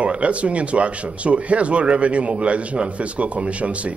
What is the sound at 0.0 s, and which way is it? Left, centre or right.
Speech, right.